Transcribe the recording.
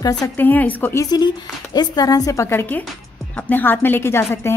कर सकते हैं। इसको इजीली इस तरह से पकड़ के अपने हाथ में लेके जा सकते हैं।